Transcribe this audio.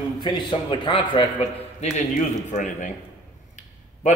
Finish some of the contracts, but they didn't use them for anything. But